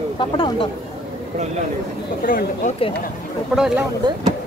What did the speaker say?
പപ്പടം ഉണ്ടോ? പപ്പടമുണ്ട്. ഓക്കെ, പപ്പടം എല്ലാം ഉണ്ട്.